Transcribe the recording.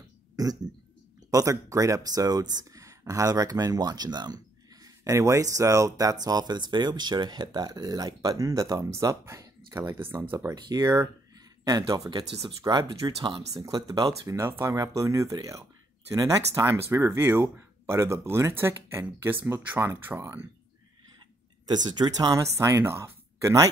Both are great episodes. I highly recommend watching them. Anyway, so that's all for this video. Be sure to hit that like button, the thumbs up. It's kind of like this thumbs up right here. And don't forget to subscribe to Drew Thomas and click the bell to be notified when we upload a new video. Tune in next time as we review Butter the Balloonatic and Gizmotronictron. This is Drew Thomas signing off. Good night.